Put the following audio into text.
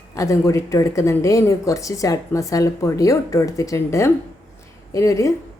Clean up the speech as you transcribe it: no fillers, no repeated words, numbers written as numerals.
അതും കൂടി ഇട്ട് കൊടുക്കുന്നുണ്ട്. ഇനി കുറച്ച് ചാട്ട് മസാല പൊടിയും ഇട്ട് കൊടുത്തിട്ടുണ്ട്. ഇനി ഒരു